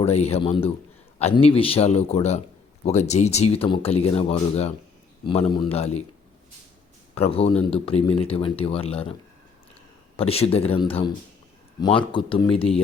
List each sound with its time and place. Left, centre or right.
0.0 s speech: left
7.2 s speech: left
10.2 s speech: left